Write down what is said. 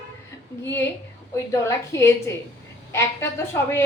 গিয়ে ওই দলা খেয়েছে। একটা তো সবে।